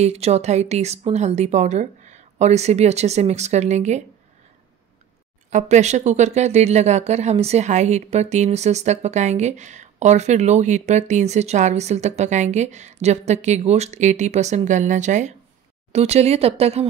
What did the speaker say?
1/4 teaspoon हल्दी powder और इसे भी अच्छे से मिक्स कर लेंगे। अब प्रेशर कुकर का लिड लगाकर हम इसे हाई हीट पर 3 विसल्स तक पकाएंगे और फिर लो हीट पर 3 से 4 विसल तक पकाएंगे, जब तक कि गोश्त 80% गल ना जाए। तो चलिए तब तक हम